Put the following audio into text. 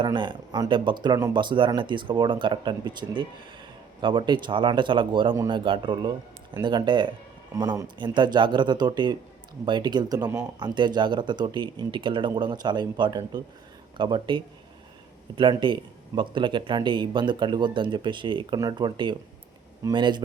అంటే భక్తులను బస్సు ద్వారానే తీసుకుపోవడం కరెక్ట్ అనిపించింది. కాబట్టి చాలా అంటే చాలా ఘోరంగా ఉన్నాయి ఘాట్ రోడ్లు. ఎందుకంటే మనం ఎంత జాగ్రత్తతోటి బయటికి వెళ్తున్నామో అంతే జాగ్రత్తతోటి ఇంటికి వెళ్ళడం కూడా చాలా ఇంపార్టెంట్. కాబట్టి ఇట్లాంటి భక్తులకు ఎట్లాంటి ఇబ్బంది కలగొద్దని చెప్పేసి ఇక్కడ ఉన్నటువంటి మేనేజ్మెంట్.